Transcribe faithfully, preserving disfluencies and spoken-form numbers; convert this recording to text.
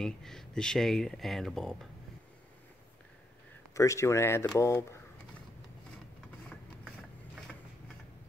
The shade and a bulb. First you want to add the bulb.